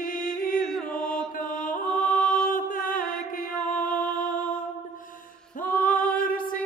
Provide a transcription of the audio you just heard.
Og aðegjan, þar.